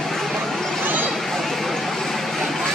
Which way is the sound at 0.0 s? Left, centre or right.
Centre.